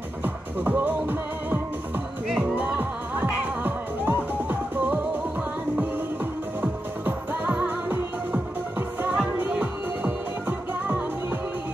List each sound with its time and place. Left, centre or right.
0.2 s music: right
6.6 s music: right